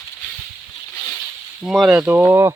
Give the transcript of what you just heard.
Mare to.